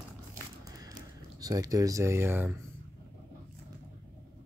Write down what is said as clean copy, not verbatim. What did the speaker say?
So like there's a